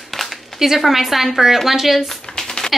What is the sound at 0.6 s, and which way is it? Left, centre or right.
A woman's voice, centre.